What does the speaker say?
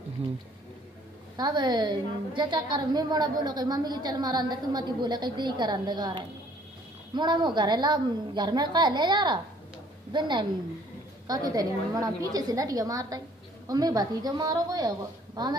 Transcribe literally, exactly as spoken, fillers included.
तब जचा कर मैं मोड़ा बोलो कहीं मम्मी की चल मारा अंदर तू मत बोले कहीं दे कर अंदर घर है मोड़ा मो घर ला घर में का ले जा रहा बिना का कहते नहीं मोड़ा पीछे से लटिया मारता है और मैं भतीजा मारो को।